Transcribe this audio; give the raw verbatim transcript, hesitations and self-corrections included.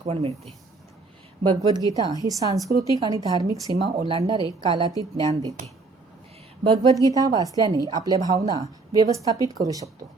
शिकवण मिळते. भगवद्गीता ही सांस्कृतिक आणि धार्मिक सीमा ओलांडणारे कालातीत ज्ञान देते. भगवद्गीता वाचल्याने आपल्या भावना व्यवस्थापित करू शकतो.